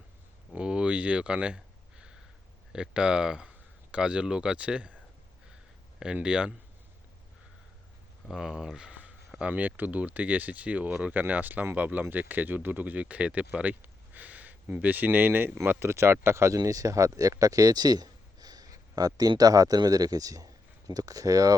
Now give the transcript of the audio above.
ওই যে ওখানে একটা কাজের লোক আছে, ইন্ডিয়ান। আর আমি একটু দূর থেকে এসেছি, ওর ওখানে আসলাম, ভাবলাম যে খেজুর দুটো কিছু খেতে পারি। বেশি নেই নেই, মাত্র 4টা খাজুর নিয়েছি, হাত একটা খেয়েছি আর 3টা হাতের মধ্যে রেখেছি, কিন্তু খেয়া।